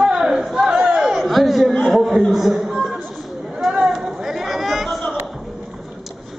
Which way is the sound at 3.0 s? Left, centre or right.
Centre.